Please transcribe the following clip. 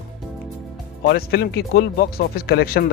और इस फिल्म की कुल box office collection.